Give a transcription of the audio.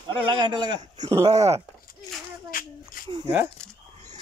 আরে লাগা, এটা লাগা। লাগা। হ্যাঁ।